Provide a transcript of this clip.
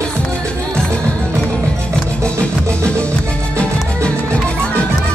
(no speech)